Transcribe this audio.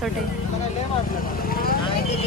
छोटे.